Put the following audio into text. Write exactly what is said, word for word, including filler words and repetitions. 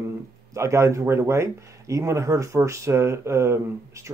I got into it right away. Even when I heard the first uh, um,